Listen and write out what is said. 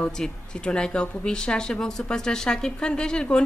উচিত। চিত্রনায়িকা অপু বিশ্বাস এবং সুপারস্টার শাকিব খান দেশের।